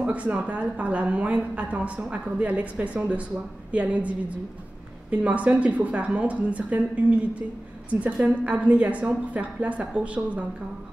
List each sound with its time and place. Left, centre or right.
0.0 s a woman's voice: centre